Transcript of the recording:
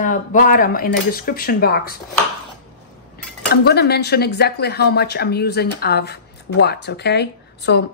Bottom in the description box, I'm going to mention exactly how much I'm using of what, okay? So